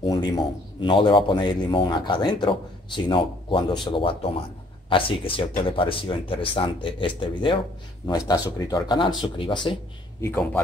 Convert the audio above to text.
Un limón. No le va a poner el limón acá adentro, sino cuando se lo va a tomar. Así que si a usted le pareció interesante este video, no está suscrito al canal, suscríbase y comparte.